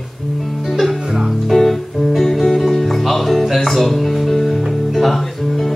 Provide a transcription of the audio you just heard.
好，再说。啊。